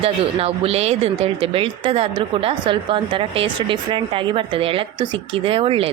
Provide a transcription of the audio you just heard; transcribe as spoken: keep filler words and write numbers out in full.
ಅದು ನಾವು ಬುಲೇದು ಅಂತ ಹೇಳ್ತೇವೆ. ಬೆಳ್ತದಾದರೂ ಕೂಡ ಸ್ವಲ್ಪ ಒಂಥರ ಟೇಸ್ಟ್ ಡಿಫ್ರೆಂಟ್ ಆಗಿ ಬರ್ತದೆ. ಎಳತ್ತು ಸಿಕ್ಕಿದರೆ ಒಳ್ಳೆಯದು.